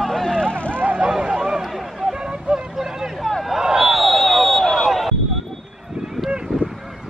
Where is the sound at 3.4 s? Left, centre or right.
Centre.